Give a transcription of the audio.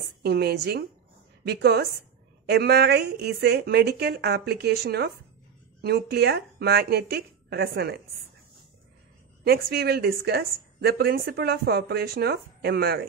Imaging because MRI is a medical application of nuclear magnetic resonance. Next we will discuss the principle of operation of MRI.